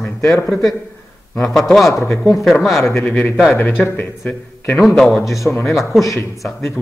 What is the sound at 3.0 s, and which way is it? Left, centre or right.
Speech, left.